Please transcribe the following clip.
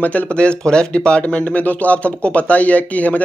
Himachal Pradesh forest department में। दोस्तों आप सबको पता ही है कि हिमाचल